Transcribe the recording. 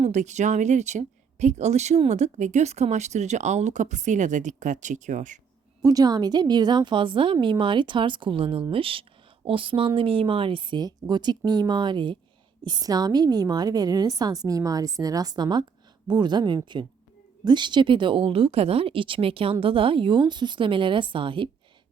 İstanbul'daki camiler için pek alışılmadık ve göz kamaştırıcı avlu kapısıyla da dikkat çekiyor. Bu camide birden fazla mimari tarz kullanılmış. Osmanlı mimarisi, Gotik mimari, İslami mimari ve Rönesans mimarisine rastlamak burada mümkün. Dış cephede olduğu kadar iç mekanda da yoğun süslemelere sahip.